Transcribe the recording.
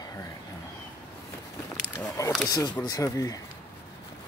Alright, now. I don't know what this is, but it's heavy.